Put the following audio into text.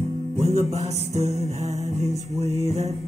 When the bastard had his way that